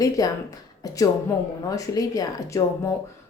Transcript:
လိပ်ပြာအကြော်မှုန့်ပေါ့နော်။ရွှေလိပ်ပြာအကြော်မှုန့်။